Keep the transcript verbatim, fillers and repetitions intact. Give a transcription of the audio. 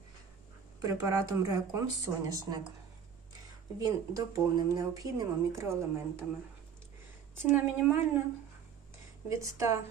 Препаратом Реаком соняшник. Він доповнив необхідними мікроелементами. Ціна мінімальна від ста.